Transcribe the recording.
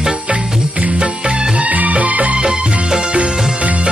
(no speech)